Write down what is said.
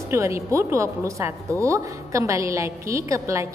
2021, kembali lagi ke pelajaran.